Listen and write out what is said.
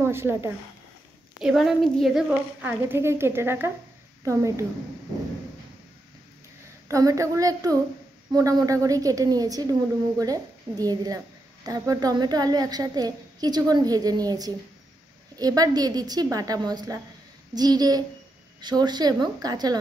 মশলাটা। এবার আমি দিয়ে দেব আগে থেকে কেটে রাখা টমেটো। টমেটোগুলো একটু মোটা মোটা করে কেটে নিয়েছি, ডুমু ডুমু করে দিয়ে দিলাম। তারপর টমেটো আলু একসাথে কিছুক্ষণ ভেজে নিয়েছি। এবার দিয়ে দিচ্ছি বাটা মশলা, জিরে, সর্ষে এবং কাঁচা লঙ্কা।